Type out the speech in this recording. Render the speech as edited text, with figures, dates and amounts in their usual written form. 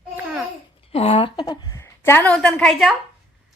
હા, ચાલો, હું તને ખાઈ જાઉં.